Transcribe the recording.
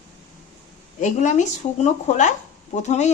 এগুলো আমি শুকনো খোলায় প্রথমেই।